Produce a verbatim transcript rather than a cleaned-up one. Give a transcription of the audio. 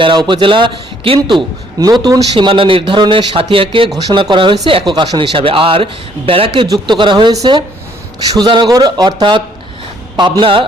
বেড়া উপজেলা, কিন্তু নতুন সীমানা নির্ধারণের সাথিয়াকে ঘোষণা করা হয়েছে একক আসন হিসাবে, আর বেড়াকে যুক্ত করা হয়েছে সুজানগর অর্থাৎ পাবনা।